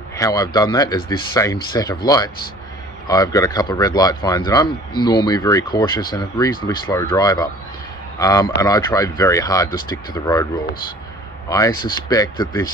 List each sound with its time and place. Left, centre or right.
0.2 s speech: centre